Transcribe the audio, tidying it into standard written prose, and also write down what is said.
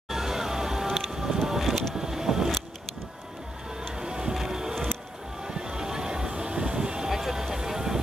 А что ты хотел?